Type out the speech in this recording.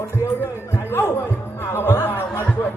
คนเดียวด้วยใจด้วยเอามาช่วย